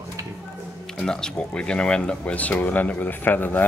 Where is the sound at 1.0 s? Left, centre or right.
Centre.